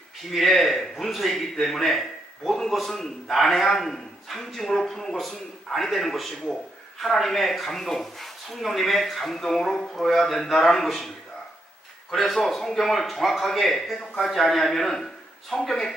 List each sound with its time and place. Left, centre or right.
0.3 s a man's voice: centre
12.1 s a man's voice: centre